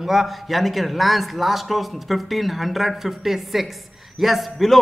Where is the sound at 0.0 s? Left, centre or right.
Centre.